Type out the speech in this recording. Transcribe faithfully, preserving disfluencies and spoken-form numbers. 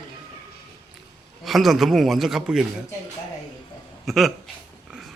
한 잔 더 먹으면 완전 가쁘겠네. 짜리 깔아야겠다.